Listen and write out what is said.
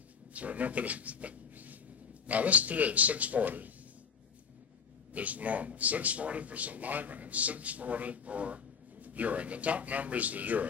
So remember that. Now this pH 640 is normal. 640 for saliva and 640 for urine. The top number is the urine.